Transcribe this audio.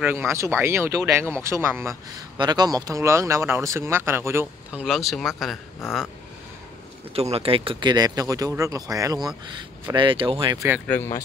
Rừng mã số 7 nha cô chú, đang có một số mầm mà. Và nó có một thân lớn đã bắt đầu nó sưng mắt rồi nè cô chú, thân lớn sưng mắt rồi nè. Đó. Nói chung là cây cực kỳ đẹp nha cô chú, rất là khỏe luôn á. Và đây là chậu hoàng phi hạt rừng mã.